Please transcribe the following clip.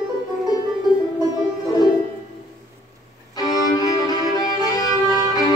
(no speech)